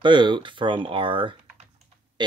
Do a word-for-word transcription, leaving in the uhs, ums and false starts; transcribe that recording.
Boot from our